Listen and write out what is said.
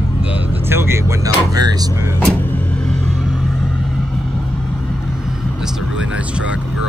The tailgate went down very smooth. Just a really nice truck. We're